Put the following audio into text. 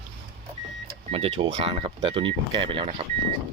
มันจะโชว์ค้างนะครับ แต่ตัวนี้ผมแก้ไปแล้วนะครับ